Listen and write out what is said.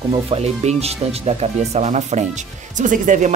Como eu falei, bem distante da cabeça lá na frente. Se você quiser ver